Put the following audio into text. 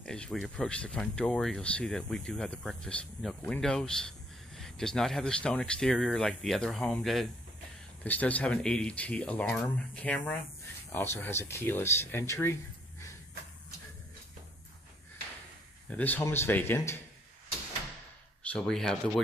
As we approach the front door, you'll see that we do have the breakfast nook windows. It does not have the stone exterior like the other home did. This does have an ADT alarm camera. It also has a keyless entry. Now this home is vacant, so we have the wood.